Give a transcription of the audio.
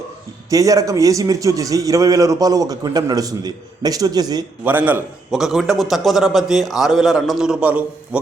తేజ రకం ఏసీ మిర్చి వచ్చేసి 20,000 రూపాయలు ఒక క్వింటం నడుస్తుంది. నెక్స్ట్ వచ్చేసి వరంగల్ ఒక క్వింటము తక్కువ ధర పత్తి 6,200 రూపాయలు.